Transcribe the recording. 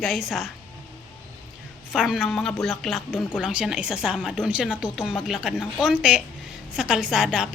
Guys ha. Farm ng mga bulaklak, doon ko lang siya naisasama. Doon siya natutong maglakad ng konti sa kalsada.